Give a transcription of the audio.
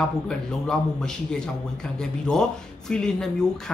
ဖို့အတွက်လုံလောက်မှုမရှိခဲ့ကြောင်းဝန်ခံခဲ့ပြီးတော့ feeling နှစ်မျိုးခံ